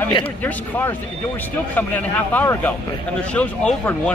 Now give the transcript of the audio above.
I mean, there's cars that were still coming in a half hour ago, and the show's over in 1